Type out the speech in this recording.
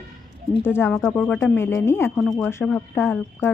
তো জামা কাপড় কটা মেলে নি, এখনও কুয়াশা ভাবটা হালকা।